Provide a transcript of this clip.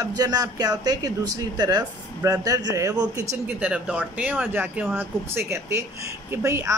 अब जनाब क्या होता है कि दूसरी तरफ ब्रदर जो है वो किचन की तरफ दौड़ते हैं और जाके वहाँ कुक से कहते हैं कि भाई।